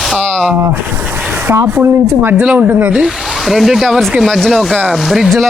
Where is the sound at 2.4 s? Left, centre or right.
Right.